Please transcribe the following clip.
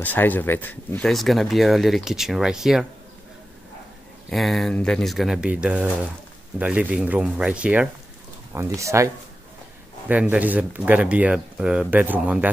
Size of it. There's gonna be a little kitchen right here, and then it's gonna be the living room right here on this side. Then there is gonna be a bedroom on that.